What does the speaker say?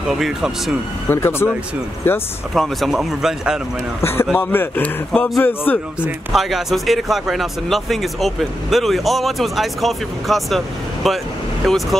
But we're gonna come soon. We're gonna come soon? Back soon. Yes? I promise. I'm revenge Adam right now. My man. My man, you know what I'm saying? Alright guys, so it's 8 o'clock right now, so nothing is open. Literally, all I wanted was iced coffee from Costa, but it was closed.